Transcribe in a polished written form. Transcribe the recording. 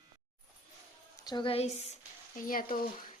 જો ગાઈસ, અહીંયા તો.